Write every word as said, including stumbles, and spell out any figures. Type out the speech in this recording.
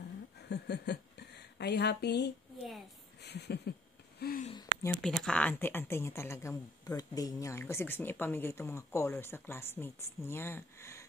Are you happy? Yes. Yan, pinaka-aantay-antay niya talagang birthday niya. Kasi gusto niya ipamigay itong mga color sa classmates niya.